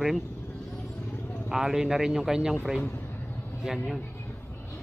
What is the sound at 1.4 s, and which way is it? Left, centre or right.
Speech, centre.